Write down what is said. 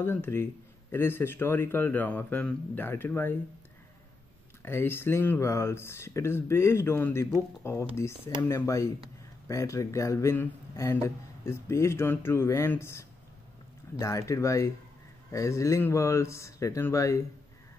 2003. It is historical drama film directed by Aisling Walsh. It is based on the book of the same name by Patrick Galvin and is based on true events. Directed by Aisling Walsh, written by